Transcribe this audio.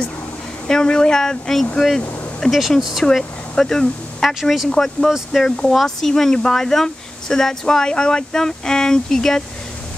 They don't really have any good additions to it. But the Action Racing Collectibles, they're glossy when you buy them, so that's why I like them. And you get